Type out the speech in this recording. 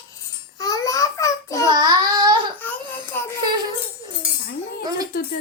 Wow. सांग ना याच्यात तू.